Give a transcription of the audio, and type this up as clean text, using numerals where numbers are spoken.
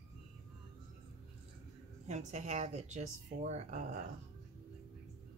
Him to have it just for